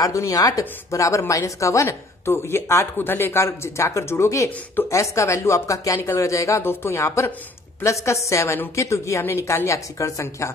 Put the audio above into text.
4 दूनी 8 बराबर माइनस का 1, तो ये 8 को उधर लेकर जाकर जुड़ोगे तो S का वैल्यू आपका क्या निकल जाएगा दोस्तों यहाँ पर प्लस का 7। ओके, तो ये हमने निकाल लिया ऑक्सीकरण संख्या।